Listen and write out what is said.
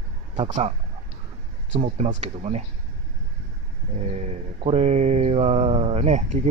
たくさん積もってますけどもね。これはね、結局。